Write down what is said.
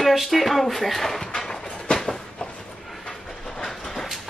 Deux achetés, un offert.